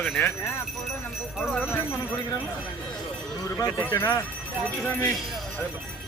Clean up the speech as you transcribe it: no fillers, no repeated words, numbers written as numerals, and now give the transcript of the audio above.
100 ரூபாய் கொடுத்தேன்னா. சாமி.